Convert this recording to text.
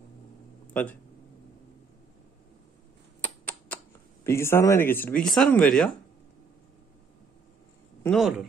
Hadi. Bilgisayarımı ele geçir. Bilgisayarımı ver ya. Ne olur.